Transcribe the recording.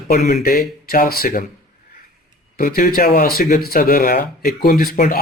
56 मिनिटे 4 सेकंद. पृथ्वीच्या वार्षिक गतीचा दर हा 29.